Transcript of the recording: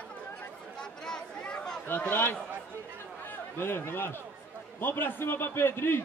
Pra trás. Beleza, baixa. Mão pra cima pra Pedrinho.